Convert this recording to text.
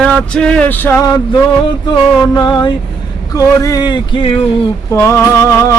আছে সাধ্য তো নাই, করি কি উপায়।